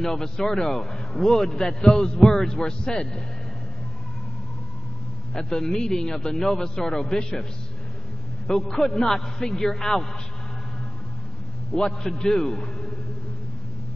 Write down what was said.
Novus Ordo. Would that those words were said at the meeting of the Novus Ordo bishops, who could not figure out what to do.